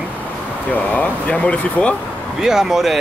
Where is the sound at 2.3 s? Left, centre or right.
Centre.